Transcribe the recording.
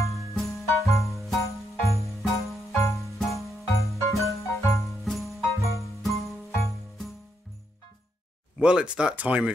Well, it's that time of